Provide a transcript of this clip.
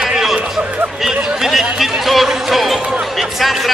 Mit Philipp Kiptoo Ruto, mit Sandra.